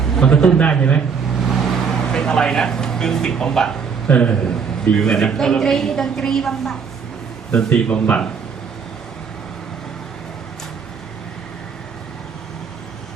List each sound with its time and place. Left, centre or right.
0.4 s a man's voice: left
1.4 s vehicle: centre
4.1 s a man's voice: left; by 6.7 s centre
7.5 s a man's voice: left